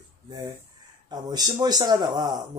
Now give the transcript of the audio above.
ね。もう質問した方は、も